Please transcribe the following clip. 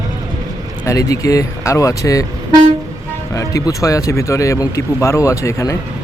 আর এদিকে আরও আছে, টিপু 6 আছে ভিতরে এবং টিপু 12 আছে এখানে।